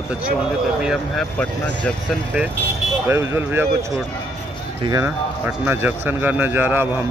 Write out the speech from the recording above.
अच्छे होंगे। तो अभी हम हैं पटना जंक्शन पे, भाई उज्जवल भैया को छोड़, ठीक है ना। पटना जंक्शन का नज़ारा अब हम।